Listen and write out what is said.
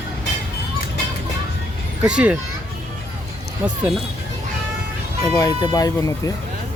कशी आहे? मस्त आहे ना? हे बघा, इथे बाई बनवते.